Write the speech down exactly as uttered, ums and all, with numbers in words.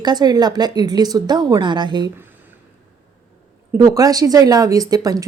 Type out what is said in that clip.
एका साईडला आपल्या इडलीसुद्धा होणार आहे. ढोकळा शिजायला वीस ते पंचवीस.